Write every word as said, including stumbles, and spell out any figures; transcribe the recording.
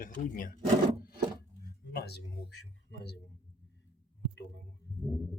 Грудня. На зиму, в общем, на зиму. Готовимо.